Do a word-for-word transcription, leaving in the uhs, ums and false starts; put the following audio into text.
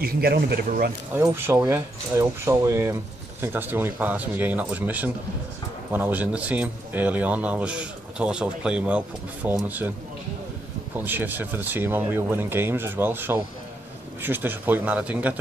You can get on a bit of a run. I hope so, yeah. I hope so. Um, I think that's the only part of my game that was missing when I was in the team early on. I was, I thought I was playing well, putting performance in, putting shifts in for the team, and we were winning games as well. So it's just disappointing that I didn't get the